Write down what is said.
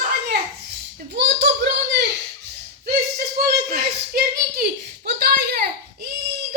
Błąd obrony! W zespole KS Pierniki podaje i